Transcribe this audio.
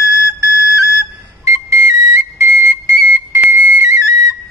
(no speech)